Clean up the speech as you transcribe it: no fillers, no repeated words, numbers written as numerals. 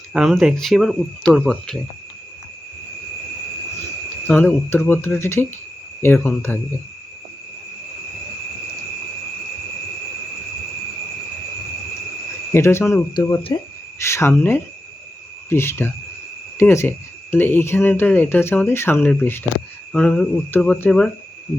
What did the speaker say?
আর আমরা দেখছি এবার উত্তরপত্রে, আমাদের উত্তরপত্রটি ঠিক এরকম থাকবে। এটা হচ্ছে আমাদের উত্তরপত্রের সামনের পৃষ্ঠা, ঠিক আছে। তাহলে এইখানেটা এটা হচ্ছে আমাদের সামনের পৃষ্ঠা। আমরা উত্তরপত্রে এবার